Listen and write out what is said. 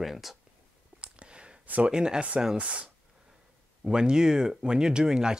So in essence, when you're doing like